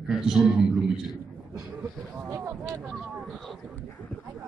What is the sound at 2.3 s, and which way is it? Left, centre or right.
Speech, right.